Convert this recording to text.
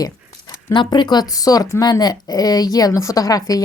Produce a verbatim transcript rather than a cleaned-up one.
Наприклад, сорт в мене є на фотографії.